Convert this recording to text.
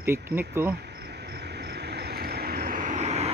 Picnic oh.